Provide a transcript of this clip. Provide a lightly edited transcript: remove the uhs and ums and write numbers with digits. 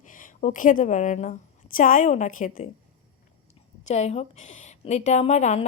ও খেতে পারে না, চায়ও না খেতে। যাই হোক, এটা আমার রান্না।